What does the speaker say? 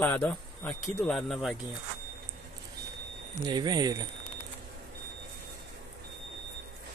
Lado, ó. Aqui do lado na vaguinha. E aí vem ele.